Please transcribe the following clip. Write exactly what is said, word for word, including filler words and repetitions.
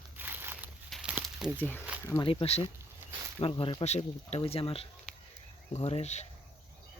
এই যে আমার এই পাশে, আমার ঘরের পাশে পুকুরটা, ওই যে আমার ঘরের।